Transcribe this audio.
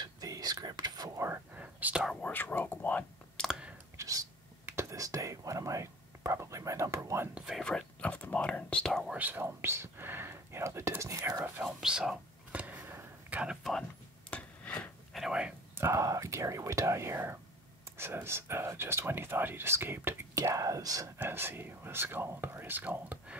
The script for Star Wars Rogue One, which is to this day one of my, probably my number one favorite of the modern Star Wars films, you know, the Disney era films, so kind of fun. Anyway, Gary Whitta here says, just when he thought he'd escaped Gaz, as he was called, or is called,